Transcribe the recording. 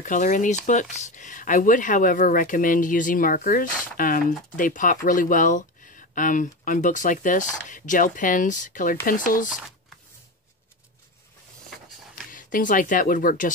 Color in these books. I would, however, recommend using markers. They pop really well on books like this. Gel pens, colored pencils, things like that would work just